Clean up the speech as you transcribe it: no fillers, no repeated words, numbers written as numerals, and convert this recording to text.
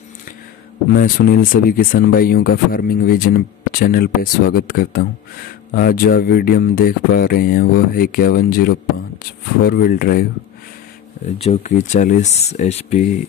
मैं सुनील सभी किसान भाइयों का farming vision channel पर स्वागत करता हूं। आज जो आप वीडियो में देख पा रहे हैं वो है 5105 four wheel drive, जो कि 40 HP।